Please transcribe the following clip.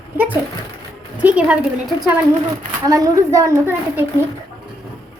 ঠিক আছে? ঠিক এভাবে দেবেন। এটা হচ্ছে আমার নুডলস দেওয়ার নতুন একটা টেকনিক।